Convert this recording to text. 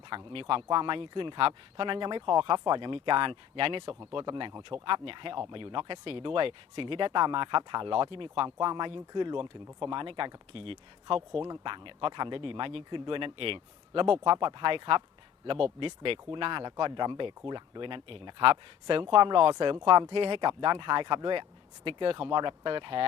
ถังมีความกว้างมากยิ่งขึ้นครับ เท่านั้นยังไม่พอครับ Ford ยังมีการย้ายในส่วนของตัวตำแหน่งของโช้คอัพเนี่ยให้ออกมาอยู่นอกแคสซีด้วย สิ่งที่ได้ตามมาครับฐานล้อที่มีความกว้างมากยิ่งขึ้น รวมถึง performance ในการขับขี่เข้าโค้งต่างๆเนี่ยก็ทำได้ดีมากยิ่งขึ้นด้วยนั่นเอง ระบบความปลอดภัยครับ ระบบดิสเบรกคู่หน้าแล้วก็ดรัมเบรกคู่หลังด้วยนั่นเองนะครับ เสริมความหล่อเสริมความเท่ให้กับด้านท้ายครับด้วยสติกเกอร์คำว่า Raptor แท้